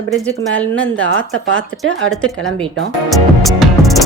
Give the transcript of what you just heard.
பிரிட்ஜுக்கு மேலேன்னு இந்த ஆற்றை பார்த்துட்டு அடுத்து கிளம்பிட்டோம்.